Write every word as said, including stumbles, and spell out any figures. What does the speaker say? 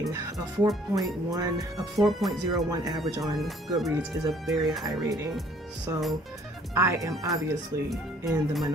A four point one, a four point zero one average on Goodreads is a very high rating. So I am obviously in the minority.